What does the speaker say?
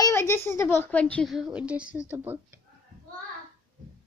This is the book. This is the book. What?